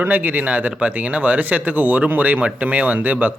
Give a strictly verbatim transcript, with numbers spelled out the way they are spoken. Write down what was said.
அருணகிரிநாதர் பார்த்தீங்கன்னா வருஷத்துக்கு ஒரு முறை மட்டுமே வந்து பக்தர்கள்.